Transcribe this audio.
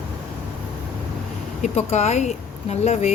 இப்போ காய் நல்லா.